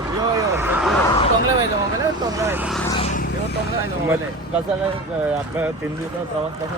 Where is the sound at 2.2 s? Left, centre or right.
Centre.